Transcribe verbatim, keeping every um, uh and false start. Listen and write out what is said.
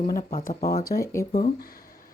পরিমাণে পাতা পাওয়া যায় এবং।